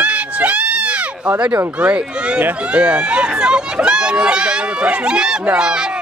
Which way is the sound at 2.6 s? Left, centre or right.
Right.